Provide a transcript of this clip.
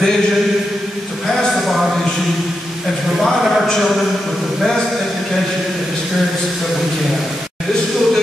Vision to pass the bond issue and to provide our children with the best education and experience that we can. This school